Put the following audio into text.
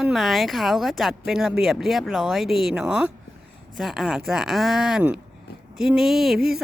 นไม้เขาก็จัดเป็นระเบียบเรียบร้อยดีเนาะ สะอาดสะอ้าน ที่นี่พี่